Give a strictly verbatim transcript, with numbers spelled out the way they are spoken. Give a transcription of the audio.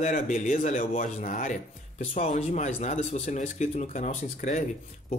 Galera, beleza? Léo Borges na área. Pessoal, antes de mais nada, se você não é inscrito no canal, se inscreve.